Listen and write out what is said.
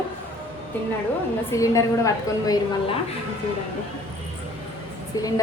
తిన్నాడు. ఇంకా సిలిండర్ కూడా పట్టుకొని పోయిరు మళ్ళా. చూడండి, సిలిండర్.